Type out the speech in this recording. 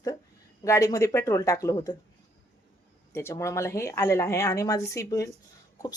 गाडीमध्ये पेट्रोल टाकलं होतं, त्याच्यामुळं मला हे आलेलं आहे. आणि माझं सिबिल खूप.